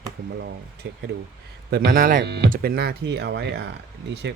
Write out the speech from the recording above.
เดี๋ยวผมมาลองเช็คให้ดู เปิดมาหน้าแรกมันจะเป็นหน้าที่เอาไว้recheck.